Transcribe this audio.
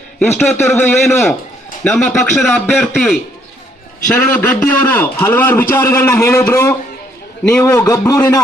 ಇಷ್ಟೊತ್ತರೆಗೂ ಏನು ನಮ್ಮ ಪಕ್ಷದ ಅಭ್ಯರ್ಥಿ ಶರಣು ಗಡ್ಡಿಯವರು ಹಲವಾರು ವಿಚಾರಗಳನ್ನ ಹೇಳಿದ್ರು. ನೀವು ಗಬ್ಬೂರಿನ.